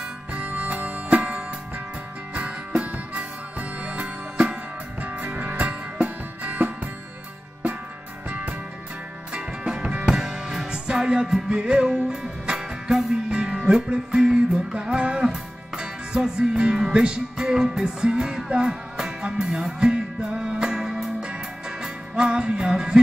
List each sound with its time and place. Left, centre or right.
0.3 s music: right
8.3 s music: right